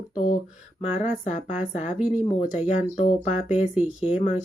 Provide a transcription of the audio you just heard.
Mārassa pāsā vinimocayanto, pāpesi khemaṃ